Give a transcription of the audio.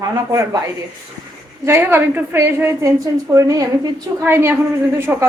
ধারণা করার বাইরে। যাই হোক, আমি একটু ফ্রেশ হয়ে চেঞ্জ টেঞ্জ করে নিই। আমি কিচ্ছু খাইনি এখন পর্যন্ত সকাল।